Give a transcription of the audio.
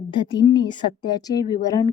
पद्धतींनी सत्याचे विवरण.